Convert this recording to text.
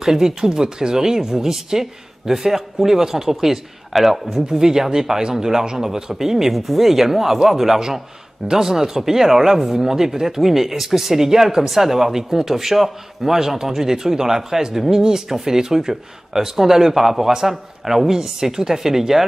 Prélever toute votre trésorerie, vous risquez de faire couler votre entreprise. Alors, vous pouvez garder par exemple de l'argent dans votre pays, mais vous pouvez également avoir de l'argent dans un autre pays. Alors là, vous vous demandez peut-être, oui, mais est-ce que c'est légal comme ça d'avoir des comptes offshore? Moi, j'ai entendu des trucs dans la presse de ministres qui ont fait des trucs scandaleux par rapport à ça. Alors oui, c'est tout à fait légal.